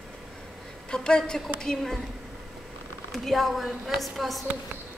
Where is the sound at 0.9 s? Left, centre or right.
Centre.